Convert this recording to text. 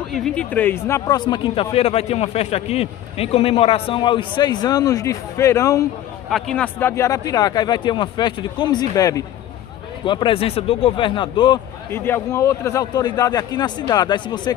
2023. Na próxima quinta-feira vai ter uma festa aqui em comemoração aos 6 anos de feirão aqui na cidade de Arapiraca. Aí vai ter uma festa de comes e bebe, com a presença do governador e de algumas outras autoridades aqui na cidade. Aí se você